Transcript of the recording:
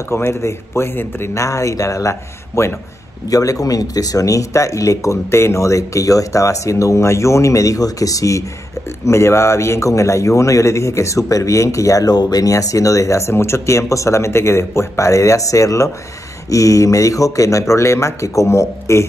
Comer después de entrenar y la. Bueno, yo hablé con mi nutricionista y le conté, ¿no?, de que yo estaba haciendo un ayuno y me dijo que si me llevaba bien con el ayuno. Yo le dije que súper bien, que ya lo venía haciendo desde hace mucho tiempo, solamente que después paré de hacerlo. Y me dijo que no hay problema, que como